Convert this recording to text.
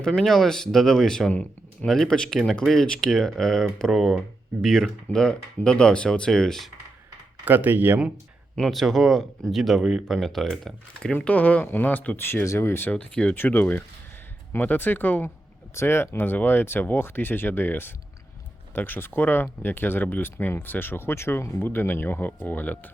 Помінялось, додались он наліпочки, наклеєчки про бір. Да? Додався оцей ось КТМ. Ну, цього діда ви пам'ятаєте. Крім того, у нас тут ще з'явився отакий от чудовий мотоцикл. Це називається VOG 1000 DS. Так що скоро, як я зроблю з ним все, що хочу, буде на нього огляд.